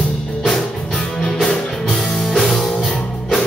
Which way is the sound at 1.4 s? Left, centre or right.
Centre.